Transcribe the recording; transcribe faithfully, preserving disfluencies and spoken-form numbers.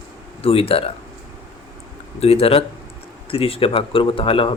দুই দ্বারা, দুই দ্বারা তিরিশকে ভাগ করব, তাহলে হবে।